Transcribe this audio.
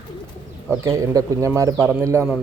Okay, എന്റെ കുഞ്ഞന്മാർ പറഞ്ഞില്ല.